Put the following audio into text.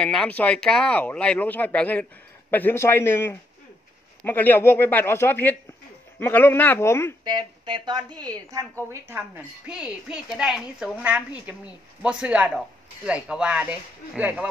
น้ำซอย9ไล่ลงซอย8ซอยไปถึงซอย1มันก็เลี้ยววกไปบ้านอสพิษ มันก็ลงหน้าผม แต่ตอนที่ท่านโกวิททำนั่นพี่จะได้อันนี้สูงน้ำพี่จะมีบ่เสือดอกเอื่อยก็ว่าเด้เอื่อยก็ว่า